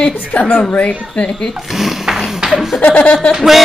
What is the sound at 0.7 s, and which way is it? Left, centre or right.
Speech, left.